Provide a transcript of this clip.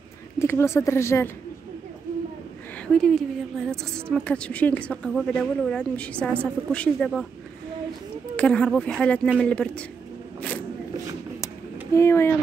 ديك البلاصة د الرجال. ويلي ويلي ويلي، والله الا تخصصت ما كانتش نمشي نكسب قهوة بعدا ولا عاد نمشي ساعة صافي كلشي. دابا كنهربوا في حالاتنا من البرد. ايوا يلا.